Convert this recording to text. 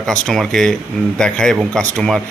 কাস্টমারকে দেখায় এবং কাস্টমার।